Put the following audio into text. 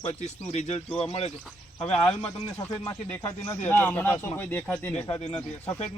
25નું result જોવા મળે છે. હવે હાલમાં તમને સફેદ માખી દેખાતી નથી? અત્યારે ના, હમણાં તો કપાસમાં? કોઈ દેખાતી નહીં. દેખાતી નથી સફેદ.